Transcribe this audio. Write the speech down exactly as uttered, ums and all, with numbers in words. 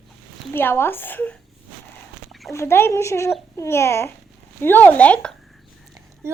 Białas. Wydaje mi się, że nie. Lolek.